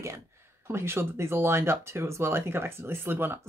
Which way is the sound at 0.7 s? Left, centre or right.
Right.